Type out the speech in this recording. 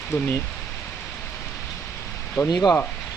รุ่นนี้ ตัวนี้ก็